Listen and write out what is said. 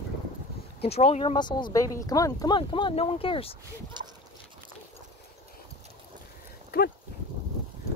Control your muscles, baby. Come on, come on, come on. No one cares. Come on.